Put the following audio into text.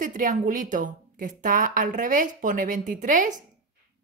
triangulito que está al revés pone 23.